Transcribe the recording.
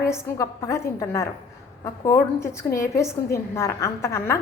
వేసుకుని గొప్పగా తింటున్నారు. ఆ కోడిని తెచ్చుకుని వేపేసుకుని తింటున్నారు. అంతకన్నా.